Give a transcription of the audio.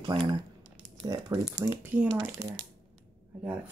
Planner. See that pretty pen right there? I got it.